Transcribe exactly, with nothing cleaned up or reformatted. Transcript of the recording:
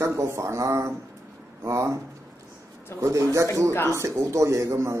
曾國藩啊，啊，佢哋一都都識好多嘢噶嘛。